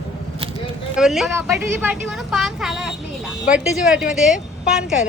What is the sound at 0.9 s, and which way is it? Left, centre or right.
A woman's voice, centre.